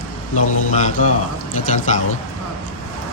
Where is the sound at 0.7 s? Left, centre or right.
Left.